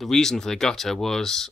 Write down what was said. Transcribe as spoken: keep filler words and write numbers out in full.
The reason for the gutter was